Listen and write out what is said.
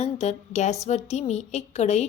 नंतर गॅसवरती मी एक कढई.